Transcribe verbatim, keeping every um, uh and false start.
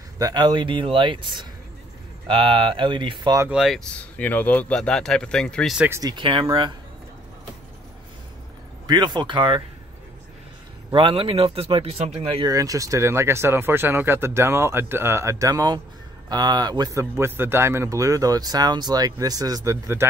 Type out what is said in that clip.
The L E D lights, uh, L E D fog lights, you know, those, that, that type of thing. three sixty camera. Beautiful car. Ron, let me know if this might be something that you're interested in. Like I said, unfortunately, I don't got the demo, a, uh, a demo uh, with the with the diamond blue, though it sounds like this is the, the